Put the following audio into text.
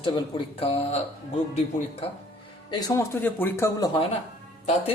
Constable পরীক্ষা, group D পরীক্ষা, এই সমস্ত যে পরীক্ষাগুলো হয় না, তাতে।